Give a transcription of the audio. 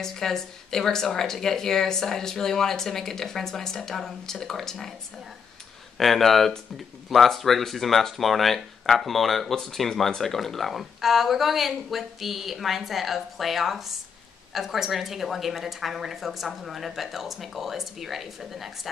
Because they worked so hard to get here, so I just really wanted to make a difference when I stepped out onto the court tonight. So. Yeah. And last regular season match tomorrow night at Pomona. What's the team's mindset going into that one? We're going in with the mindset of playoffs. Of course, we're going to take it one game at a time, and we're going to focus on Pomona, but the ultimate goal is to be ready for the next step.